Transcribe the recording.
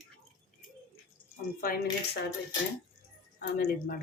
ಒಂದು 5 ಮಿನಿಟ್ಸ್ ಆಗಲಿ ಫ್ರೆಂಡ್, ಆಮೇಲೆ ಇದು ಮಾಡೋಣ.